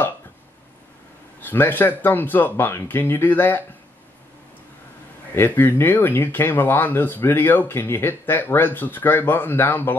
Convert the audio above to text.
Up. Smash that thumbs up button. Can you do that? If you're new and you came along this video, can you hit that red subscribe button down below?